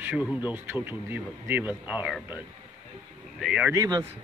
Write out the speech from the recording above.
Sure who those Total Divas are, but they are divas.